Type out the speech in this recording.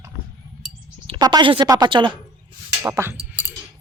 পাপা এসেছে, পাপা চলো, পাপা।